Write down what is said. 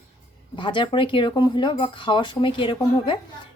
ভাজার পরে কীরকম হলো বা খাওয়ার সময় কীরকম হবে।